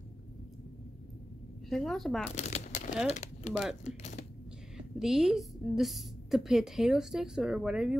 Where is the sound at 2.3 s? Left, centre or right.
Left.